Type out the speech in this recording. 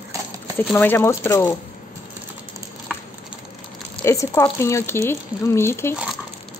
Esse aqui mamãe já mostrou. Esse copinho aqui do Mickey.